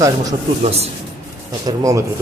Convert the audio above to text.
Кажемо, що тут у нас на термометрі.